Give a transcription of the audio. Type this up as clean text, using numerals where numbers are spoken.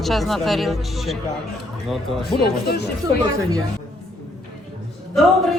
Величезна тарілочка. No to Budou 100%. Добрий.